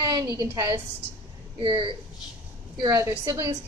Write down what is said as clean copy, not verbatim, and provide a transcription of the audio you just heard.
You can test your other siblings.